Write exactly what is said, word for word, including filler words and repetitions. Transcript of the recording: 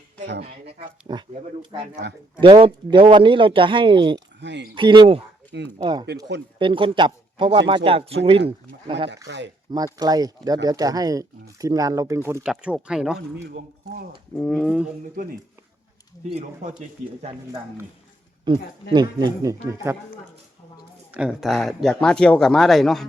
แค่ไหนนะครับ เดี๋ยวมาดูกันครับ เดี๋ยวเดี๋ยววันนี้เราจะให้ ให้ พี่นิว อืม เออ เป็นคน เป็นคนจับ เพราะว่ามาจากสุรินทร์นะครับ มาจากไกล มาไกล เดี๋ยวเดี๋ยวจะให้ทีมงานเราเป็นคนจับโชคให้เนาะ นี่มีหลวงพ่อ อืม องค์ในตัวนี่ที่หลวงพ่อเจจิอาจารย์ดังๆนี่ อืมนี่นี่นี่นี่ครับเออถ้าอยากมาเที่ยวกับมาได้เนาะ